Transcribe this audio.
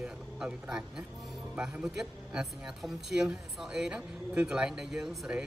ឲ្យវាផ្ដាច់ណាបាទហើយមួយទៀតសញ្ញាធំជាងហើយអក្សរ A ហ្នឹងគឺកន្លែងដែលយើងសេរី។